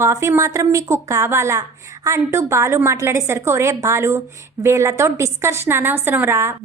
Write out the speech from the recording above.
Coffee మాత్రం మీకు కావాలా అంటూ బాలు మాట్లాడేసరికి, ఒరే బాలు, వీళ్లతో డిస్కషన్ అనవసరం రా.